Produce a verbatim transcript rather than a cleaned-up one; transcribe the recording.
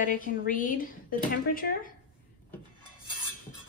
That it can read the temperature.